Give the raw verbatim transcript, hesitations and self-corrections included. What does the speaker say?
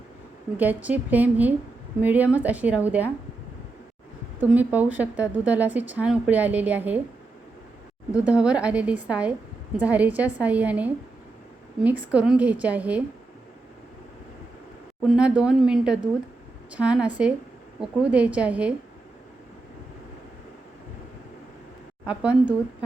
गॅसची फ्लेम ही मीडियमच अशी राहू द्या. तुम्ही पाहू शकता दुधाला अशी छान उकळी आलेली आहे. दुधावर आलेली साय झारीच्या साहाय्याने मिक्स करून घ्यायची आहे. पुन्हा दोन मिनटं दूध छान असे उकळू द्यायचे आहे. आपण दूध.